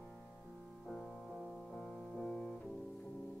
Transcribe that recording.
(no speech)